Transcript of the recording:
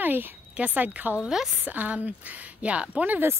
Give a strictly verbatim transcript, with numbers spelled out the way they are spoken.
I guess I'd call this. Um, yeah, Buena Vista.